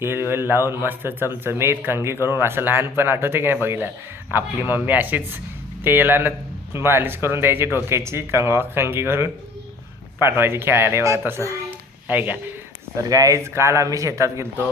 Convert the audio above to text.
तेल वेल लावून मस्त चमचमीत कंगी करून, असं लहानपण आठवते की नाही बघितलं? आपली मम्मी अशीच तेलानं मालिश करून द्यायची डोक्याची, कंगवा कंगी करून पाठवायची खेळायला. बघा तसं आहे का? तर गाईज, काल आम्ही शेतात गेलतो.